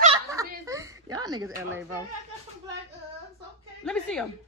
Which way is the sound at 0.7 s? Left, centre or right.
Centre.